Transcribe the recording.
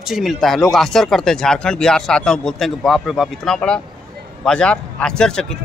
चीज़ मिलता है। लोग आश्चर्य करते हैं, झारखंड बिहार से आते हैं और बोलते हैं कि बाप रे बाप इतना बड़ा बाजार, आश्चर्यचकित।